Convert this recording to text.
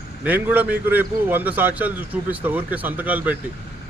నేను కూడా మీకు రేపు 100 సాక్ష్యాలు చూపిస్తా, ఊరికే సంతకాలు పెట్టి.